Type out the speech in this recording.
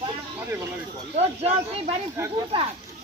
তোর জল তুই বাড়ি পুকুর পার।